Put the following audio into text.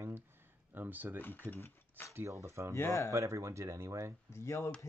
So that you couldn't steal the phone book, but everyone did anyway. The Yellow